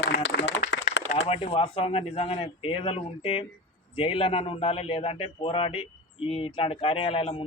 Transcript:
అని అంటున్నారు. కాబట్టి వాస్తవంగా నిజంగానే పేదలు ఉంటే జైళ్ళనని ఉండాలి, లేదంటే పోరాడి ఈ ఇట్లాంటి కార్యాలయాల ముందు.